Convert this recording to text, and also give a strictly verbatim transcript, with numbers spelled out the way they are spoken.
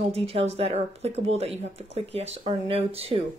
Details that are applicable that you have to click yes or no to.